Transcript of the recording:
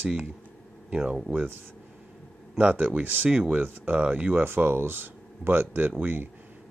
See, you know, with, not that we see with UFOs, but that we